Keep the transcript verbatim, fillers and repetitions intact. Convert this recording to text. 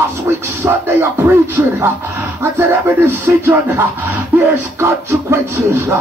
Last week Sunday, you're preaching. I said every decision, there's consequences.